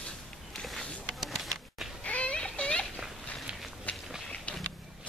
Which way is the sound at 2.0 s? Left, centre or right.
Left.